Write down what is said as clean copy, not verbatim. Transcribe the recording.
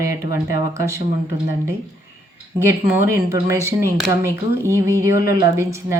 అటువంటి అవకాశం ఉంటుందండి. Get more information ఇంకా మీకు ఈ వీడియోలో లభించింది.